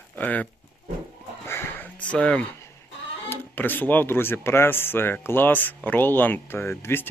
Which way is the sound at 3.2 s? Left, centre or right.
Left.